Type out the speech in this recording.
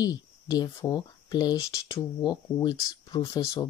He, therefore, pledged to work with Professor.